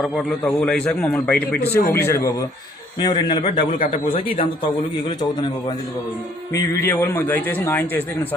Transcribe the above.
పొరపాట్లు తగులు అయ్యాక మమ్మల్ని బయట పెట్టేసి వదిలేశాడు బాబు. మేము 2 నెలల బట్టి డబ్బులు కట్టపోసాక ఇదంతా తగులు గీగులు చదువుతున్నాయి బాబు. అంతే బాబు. మీ వీడియో వాళ్ళు మాకు దయచేసి న్యాయం చేస్తే ఇక్కడ.